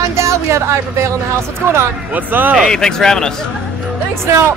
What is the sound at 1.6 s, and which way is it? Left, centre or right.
Speech, right.